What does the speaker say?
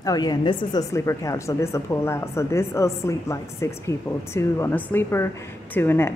Oh yeah, and this is a sleeper couch, so this will pull out. So this will sleep like 6 people, 2 on a sleeper, 2 in that